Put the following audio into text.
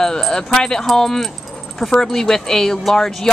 A private home, preferably with a large yard.